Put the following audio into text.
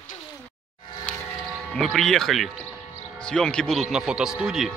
Мы приехали. Съемки будут на фотостудии.